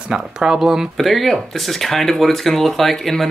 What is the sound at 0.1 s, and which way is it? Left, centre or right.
Speech, centre.